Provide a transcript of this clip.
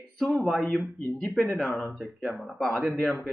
എക്സും വൈയും ഇൻഡിപെൻഡന്റ് ആണോ ചെക്ക് ചെയ്യാൻ പോകണം. അപ്പൊ ആദ്യം എന്ത് ചെയ്യണം? നമുക്ക്?